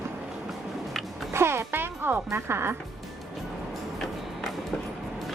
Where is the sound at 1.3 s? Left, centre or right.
Right.